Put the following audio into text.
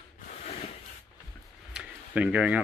Then going up